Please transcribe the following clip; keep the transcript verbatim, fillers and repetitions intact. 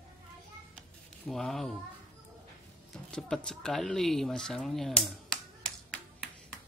Wow, cepat sekali masangnya.